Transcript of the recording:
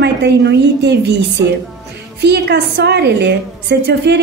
Mai tăinuite vise. Fie ca soarele să-ți ofere.